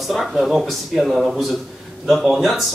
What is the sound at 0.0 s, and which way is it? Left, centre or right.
Speech, centre.